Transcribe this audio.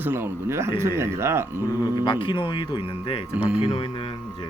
나오는군요. 한섬이 예. 아니라. 그리고 여기 마키노이도 있는데 이제 마키노이는 이제